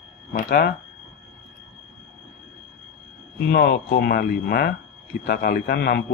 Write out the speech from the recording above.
Maka 0,5 kita kalikan 60.